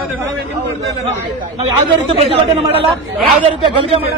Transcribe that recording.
ನಾವು ಯಾವುದೇ ರೀತಿ ಪ್ರತಿಭಟನೆ ಮಾಡಲ್ಲ, ಯಾವುದೇ ರೀತಿಯ ಗಲಭೆ ಮಾಡಲ್ಲ.